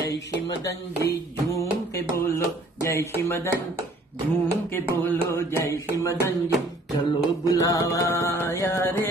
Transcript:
जय श्री मदन जी, झूम के बोलो जय श्री मदन, झूम के बोलो जय श्री मदन जी। चलो बुलावा आया रे।